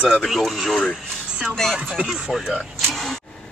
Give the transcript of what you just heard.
The golden jewelry. Dancing. Poor guy.